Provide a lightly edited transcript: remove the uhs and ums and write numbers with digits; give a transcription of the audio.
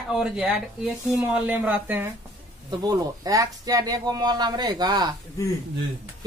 और जेड एक ही मोहल्ले में रहते हैं, तो बोलो एक्स जेड एक वो मोहल्ला में रहेगा? जी।